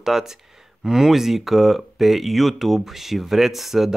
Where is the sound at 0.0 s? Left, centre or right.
Centre.